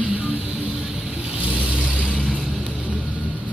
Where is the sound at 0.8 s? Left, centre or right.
Centre.